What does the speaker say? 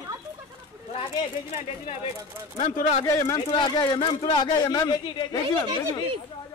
थोड़ा आगे Daisy ma'am, Daisy ma'am, ma'am थोड़ा आगे आइए, मैम थोड़ा आगे आइए, मैम थोड़ा आगे आइए, ma'am Daisy ma'am, Daisy ma'am.